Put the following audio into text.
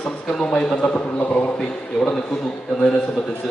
സംസ്കരണവുമായി ബന്ധപ്പെട്ടുള്ള പ്രവൃത്തി എവിടെ നിൽക്കുന്നു എന്നതിനെ സംബന്ധിച്ച്.